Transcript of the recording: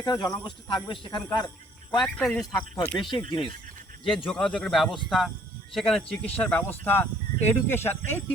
সেখানে জনগোষ্ঠী থাকবে সেখানকার কয়েকটা জিনিস থাকতে হয়, বেসিক জিনিস, যে যোগাযোগের ব্যবস্থা, সেখানে চিকিৎসার ব্যবস্থা, এডুকেশন, এই।